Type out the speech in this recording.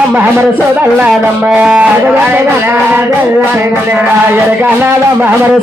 మహమరు సోదల్లాదమ్మ ఎరకనాదమ్మ.